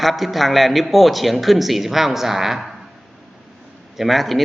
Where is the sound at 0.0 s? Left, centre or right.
Centre.